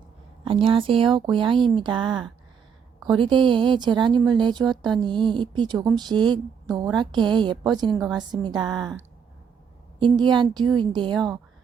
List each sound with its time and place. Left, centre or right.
0.4 s speech: right
7.9 s a woman's voice: centre
8.4 s speech: centre
10.0 s speech: centre